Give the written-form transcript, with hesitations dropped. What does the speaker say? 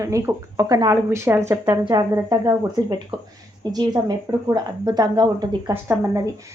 నీకు ఒక 4 విషయాలు చెప్తాను, జాగ్రత్తగా గుర్తుపెట్టుకో. నీ జీవితం ఎప్పుడు కూడా అద్భుతంగా ఉంటుంది. కష్టం అన్నది.